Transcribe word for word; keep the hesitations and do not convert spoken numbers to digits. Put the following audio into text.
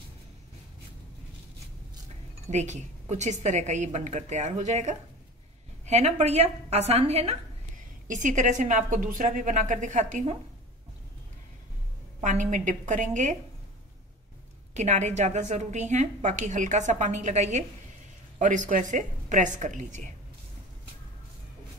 देखिए कुछ इस तरह का ये बनकर तैयार हो जाएगा। है ना बढ़िया, आसान है ना। इसी तरह से मैं आपको दूसरा भी बनाकर दिखाती हूँ। पानी में डिप करेंगे, किनारे ज़्यादा ज़रूरी हैं, बाकी हल्का सा पानी लगाइए और इसको ऐसे प्रेस कर लीजिए।